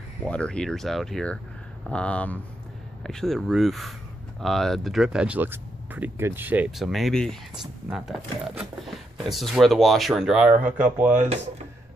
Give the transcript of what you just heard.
Water heaters out here. Actually, the roof, the drip edge looks pretty good shape, so maybe it's not that bad. This is where the washer and dryer hookup was.